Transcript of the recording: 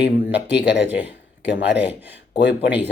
નક્કી કરે છે કે મારે કોઈ પણ.